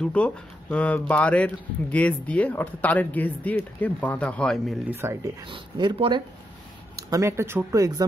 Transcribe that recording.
দুটো বারের গেজ দিয়ে, অর্থাৎ তারের গেজ দিয়ে এটাকে বাঁধা হয় মেনলি সাইডে। এরপরে আমি একটা ছোট্ট এক্সাম্পল।